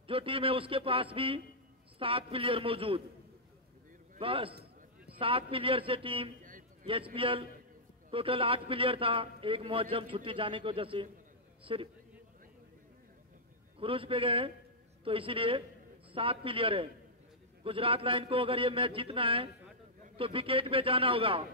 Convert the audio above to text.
जो टीम है उसके पास भी 7 प्लेयर मौजूद, बस 7 प्लेयर से team HPL total 8 player था। एक मुअज्जम छुट्टी जाने की वजह से सिर्फ खुरूज पे गए, तो इसीलिए 7 प्लेयर है। गुजरात लाइन को अगर ये मैच जीतना है तो विकेट पे जाना होगा।